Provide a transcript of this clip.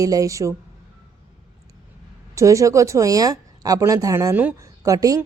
લઈશું. જોઈ શકો છો, અહીંયા આપણા ધાણાનું કટિંગ.